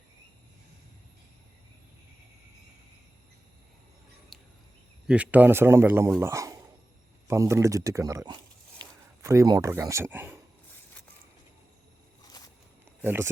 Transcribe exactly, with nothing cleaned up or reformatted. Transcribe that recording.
ഇഷ്ടാനുസരണം വെള്ളമുള്ള പന്ത്രണ്ട് ചുറ്റി കിണർ, free motor connection, electricity.